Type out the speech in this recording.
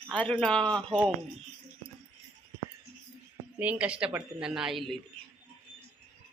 అరుణ home. నేను కష్టపడుతున్నా నా ఇల్లు ఇది.